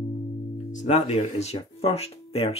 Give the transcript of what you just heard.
So that there is your first verse.